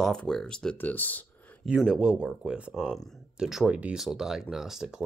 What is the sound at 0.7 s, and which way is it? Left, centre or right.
Speech, left.